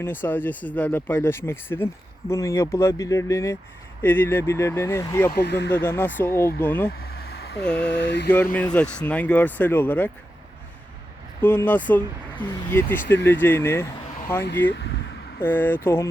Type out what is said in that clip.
Sadece sizlerle paylaşmak istedim. Bunun yapılabilirliğini, edilebilirliğini, yapıldığında da nasıl olduğunu görmeniz açısından görsel olarak bunun nasıl yetiştirileceğini, hangi tohum.